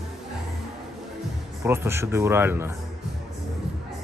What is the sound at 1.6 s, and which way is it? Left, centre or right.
Speech, centre.